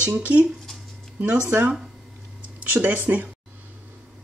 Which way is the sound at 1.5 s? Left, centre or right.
Right.